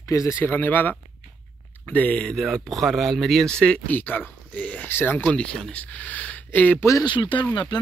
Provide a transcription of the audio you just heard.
Pies de Sierra Nevada, de la Alpujarra almeriense, y claro, serán condiciones. Puede resultar una planta.